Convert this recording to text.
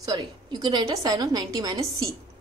Sorry, you can write as sine of 90 minus C.